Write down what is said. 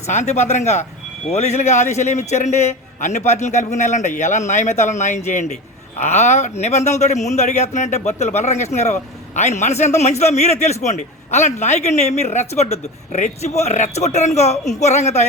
శాంతి భద్రంగా పోలీసులకి ఆదేశాలు ఏమి ఇచ్చారండి? అన్ని పార్టీలను కలుపుకుని వెళ్ళండి, ఎలా న్యాయమైతే అలా న్యాయం చేయండి. ఆ నిబంధనలతోటి ముందు అడిగేస్తున్నారంటే బత్తుల బలరామకృష్ణ గారు ఆయన మనసు ఎంత మంచిదో మీరే తెలుసుకోండి. అలాంటి నాయకుడిని మీరు రెచ్చగొట్టద్దు. రెచ్చగొట్టారనుకో ఇంకో రంగ.